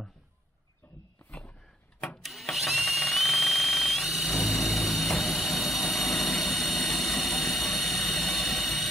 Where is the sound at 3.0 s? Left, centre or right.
Centre.